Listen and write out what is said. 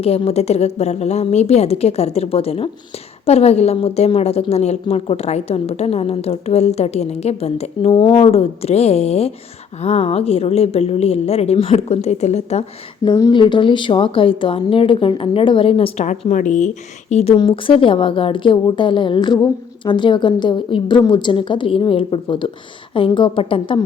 ಮುದ್ದೆ ತಿರ್ಗಕ್ಕೆ ಬರಲ್ವಲ್ಲ, may be ಅದಕ್ಕೆ ಕರೆದಿರ್ಬೋದೇನೋ. ಪರವಾಗಿಲ್ಲ, ಮುದ್ದೆ ಮಾಡೋದಕ್ಕೆ ನಾನು ಹೆಲ್ಪ್ ಮಾಡಿಕೊಟ್ರೆ ಆಯಿತು ಅಂದ್ಬಿಟ್ಟು ನಾನೊಂದು 12:30 ಅನ್ನಂಗೆ ಬಂದೆ. ನೋಡಿದ್ರೆ ಆಗ ಈರುಳ್ಳಿ ಬೆಳ್ಳುಳ್ಳಿ ಎಲ್ಲ ರೆಡಿ ಮಾಡ್ಕೊತೈತೆ ಲತಾ. ನಂಗೆ ಲಿಟ್ರಲಿ ಶಾಕ್ ಆಯಿತು. 12 ಗಂಟೆ 12:30ಗೆ ನಾನು ಸ್ಟಾರ್ಟ್ ಮಾಡಿ ಇದು ಮುಗ್ಸೋದು ಯಾವಾಗ? ಅಡುಗೆ ಊಟ ಎಲ್ಲ ಎಲ್ರಿಗೂ ಅಂದರೆ ಇವಾಗ ಒಂದು ಇಬ್ಬರು ಮೂರು ಜನಕ್ಕಾದ್ರೆ ಏನೋ ಹೇಳ್ಬಿಡ್ಬೋದು, ಹೆಂಗೋ ಪಟ್ಟಂತ.